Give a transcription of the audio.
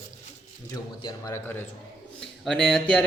જો હું અત્યારે મારા ઘરે છું અને અત્યારે.